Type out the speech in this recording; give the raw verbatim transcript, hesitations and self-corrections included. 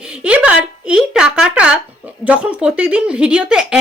এবার এই টাকাটা যখন প্রতিদিন ভিডিওতে।